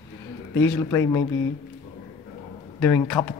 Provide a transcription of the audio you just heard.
They usually play maybe during cup.